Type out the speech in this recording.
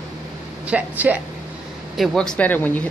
Check, check. It works better when you hit